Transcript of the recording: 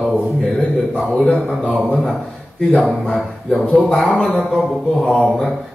Cũng vậy đó, người tội đó, ta đồn đó là cái dòng mà dòng số 8 đó, nó có một cô hồn đó.